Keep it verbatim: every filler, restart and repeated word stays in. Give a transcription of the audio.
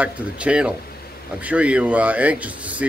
Back to the channel. I'm sure you're uh, anxious to see